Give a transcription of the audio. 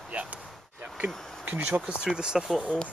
Yeah. Can you talk us through this stuff a little?